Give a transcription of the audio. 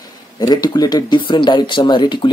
Reticulated, different डाइरेक्सनमा।